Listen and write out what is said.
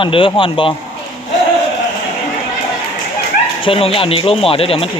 ฮ้อนเด้อ ฮ้อนบ่ เชิญลง อย่าเอาหนีลงหม้อเด้อ เดี๋ยวมันสิ